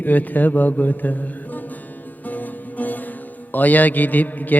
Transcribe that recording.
Öte bak öte. Aya gidip.